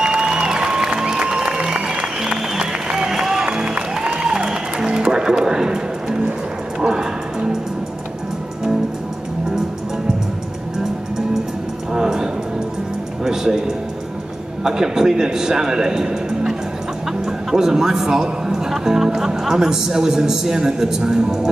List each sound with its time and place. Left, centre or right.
0.0 s music: right
6.8 s a sound: centre
11.9 s music: centre
14.6 s a man's voice: centre